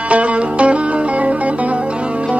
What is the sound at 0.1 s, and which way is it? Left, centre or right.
Music, right.